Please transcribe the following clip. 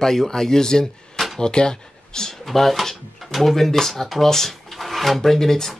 You are using, okay, by moving this across and bringing it.